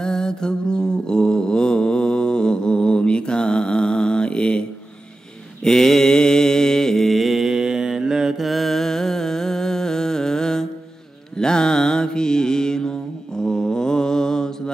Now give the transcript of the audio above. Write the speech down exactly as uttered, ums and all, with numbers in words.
ክብሩ ሚካኤል ለተላፊኖስ።